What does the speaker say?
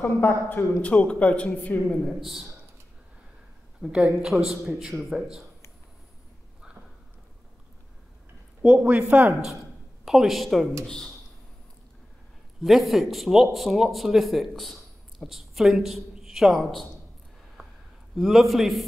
Come back to and talk about in a few minutes. Again, closer picture of it. What we found, polished stones, lithics, lots and lots of lithics, that's flint shards, lovely